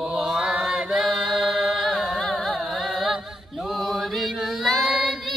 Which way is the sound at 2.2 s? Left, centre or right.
Centre.